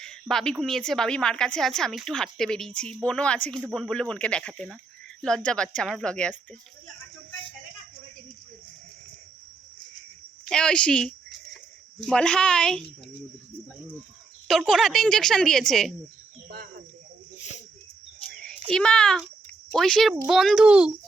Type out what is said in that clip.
বাবি ঘুমিয়েছে, বাবি মার কাছে আছে, আমি একটু হাঁটতে বেরিয়েছি। বোনও আছে, কিন্তু বোন বললে বোনকে দেখাতে না, লজ্জা পাচ্ছে আমার ব্লগে আসতে। এ ঐশী, বল হাই। তোর কোন হাতে ইঞ্জেকশন দিয়েছে? ইমা, ঐশীর বন্ধু।